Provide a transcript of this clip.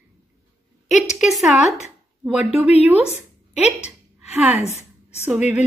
It के साथ what do we use? It has. So we will